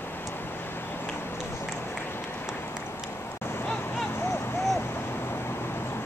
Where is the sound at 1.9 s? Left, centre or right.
Left.